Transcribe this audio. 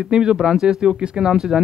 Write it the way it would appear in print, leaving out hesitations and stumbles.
जितनी भी जो ब्रांचेस थी वो किसके नाम से जानी